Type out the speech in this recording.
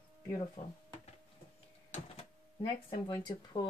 Beautiful. Next, I'm going to pull